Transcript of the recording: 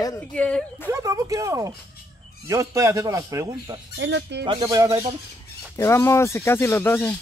Yo no, porque yo estoy haciendo las preguntas. Él lo tiene. ¿Cuánto tiempo llevas ahí, papi? Llevamos casi los 12.